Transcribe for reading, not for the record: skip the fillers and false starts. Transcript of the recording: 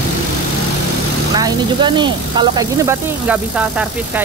Nah ini juga nih, kalau kayak gini berarti nggak bisa servis kayak